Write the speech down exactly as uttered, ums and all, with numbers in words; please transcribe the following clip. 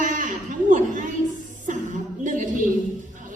ทั้งหมดให้สามหนึ่งนาที